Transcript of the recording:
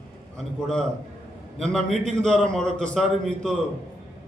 అని కూడా నిన్న మీటింగ్ ద్వారా మరొకసారి మీతో.